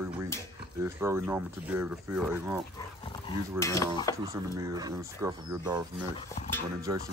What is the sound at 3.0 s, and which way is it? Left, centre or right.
Speech, centre.